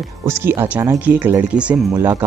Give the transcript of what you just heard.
उसकी अचानक ही एक लड़के से मुलाकात।